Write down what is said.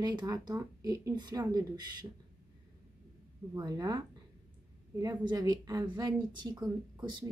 Lait hydratant et une fleur de douche. Voilà. Et là, vous avez un Vanity Cosmetics.